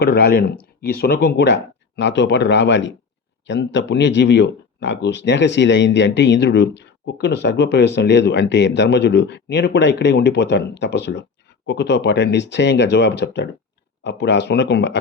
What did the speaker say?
రాలేను, ఈ శునకం కూడా నాతో పాటు రావాలి. ఎంత పుణ్యజీవియో, నాకు స్నేహశీలి అయింది అంటే ఇంద్రుడు కుక్కను సర్వప్రవేశం లేదు అంటే ధర్మజుడు నేను కూడా ఇక్కడే ఉండిపోతాను తపస్సులో కుక్కతో పాటు అని నిశ్చయంగా జవాబు చెప్తాడు. అప్పుడు ఆ శునకం.